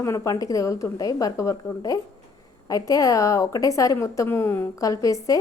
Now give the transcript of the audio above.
మన పంటికి తగులుతుంటాయి, బరక బరక ఉంటాయి. అయితే ఒకటేసారి మొత్తము కలిపేస్తే.